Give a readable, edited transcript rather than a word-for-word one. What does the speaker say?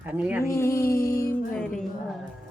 അങ്ങനെ അറിയില്ല.